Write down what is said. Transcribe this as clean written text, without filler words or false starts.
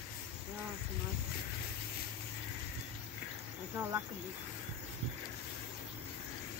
Ja, so nice. Hy is nou lekker moeg.